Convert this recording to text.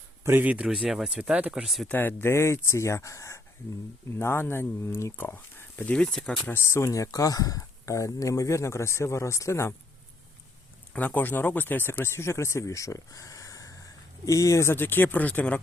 Привіт, друзі, я вас вітаю, також вас вітає Дейція Нана Ніко. Подивіться, яка красуня, яка неймовірно красива рослина. Вона кожного року стає все красивішою і красивішою. І завдяки прожитим